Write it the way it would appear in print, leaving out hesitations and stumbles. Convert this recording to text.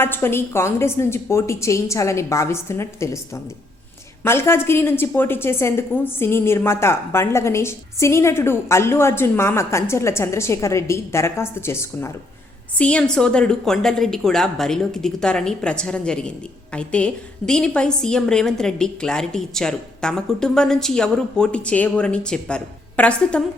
మార్చుకొని కాంగ్రెస్ నుంచి పోటీ చేయించాలని భావిస్తున్నట్టు తెలుస్తోంది. మల్కాజ్గిరి నుంచి పోటీ చేసేందుకు సినీ నిర్మాత బండ్ల గణేష్, సినీ నటుడు అల్లు అర్జున్ మామ కంచర్ల చంద్రశేఖర్ రెడ్డి దరఖాస్తు చేసుకున్నారు. సీఎం సోదరుడు కొండల్రెడ్డి కూడా బరిలోకి దిగుతారని ప్రచారం జరిగింది. అయితే దీనిపై సీఎం రేవంత్ రెడ్డి క్లారిటీ ఇచ్చారు. తమ కుటుంబం నుంచి ఎవరూ పోటీ చేయబోరని చెప్పారు. ప్రస్తుతం